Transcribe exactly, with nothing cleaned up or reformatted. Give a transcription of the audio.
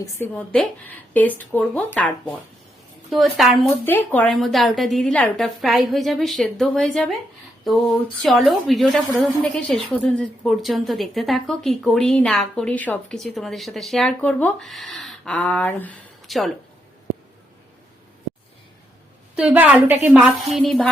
মিক্সির মধ্যে পেস্ট করব তারপর। তো তার মধ্যে কড়াইয়ের মধ্যে আলুটা দিয়ে দিলে আলুটা ফ্রাই হয়ে যাবে, সেদ্ধ হয়ে যাবে। তো চলো ভিডিওটা প্রথম থেকে শেষ পর্যন্ত দেখতে থাকো, কি করি না করি সব কিছু তোমাদের সাথে শেয়ার করব। আর চলো, তো এবার আলুটাকে মাখিয়ে নিই।